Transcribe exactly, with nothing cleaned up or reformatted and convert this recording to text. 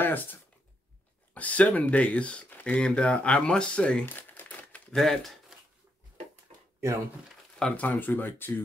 Last seven days, and uh, I must say that, you know, a lot of times we like to